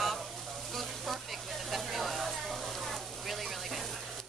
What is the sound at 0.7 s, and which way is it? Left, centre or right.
Sizzle, centre.